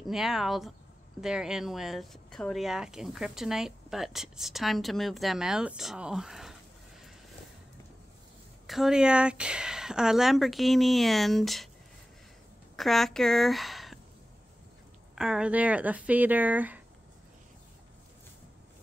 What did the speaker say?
Now they're in with Kodiak and Kryptonite, but it's time to move them out. So Kodiak, Lamborghini and Cracker are there at the feeder.